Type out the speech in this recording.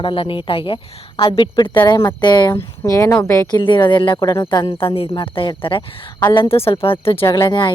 ನೀಟಾಗಿ ಅದು ಬಿಟ್ಬಿಡ್ತಾರೆ. ಮತ್ತು ಏನೋ ಬೇಕಿಲ್ದಿರೋದೆಲ್ಲ ಕೂಡ ತಂದು ತಂದು ಇದು ಮಾಡ್ತಾ ಇರ್ತಾರೆ. ಅಲ್ಲಂತೂ ಸ್ವಲ್ಪ ಹೊತ್ತು ಜಗಳನೇ.